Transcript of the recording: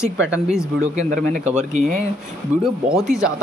Pattern भी इस video के अंदर मैंने कवर किए हैं। वीडियो बहुत ही ज़्यादा।